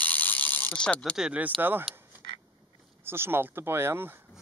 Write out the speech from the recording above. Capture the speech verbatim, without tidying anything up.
Så skjedde tydeligvis det, da. Så smalt det på igjen.